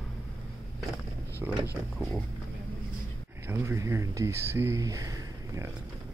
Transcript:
So those are cool. Right over here in DC, you got